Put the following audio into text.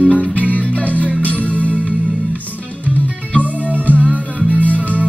(no speech)